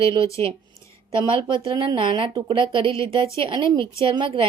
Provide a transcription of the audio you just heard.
છે. તમાલપત્રના નાના ટુકડા કરી લીધા છે અને મિક્સરમાં.